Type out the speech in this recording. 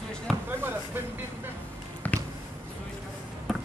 Stai mă, bem, bem, bem.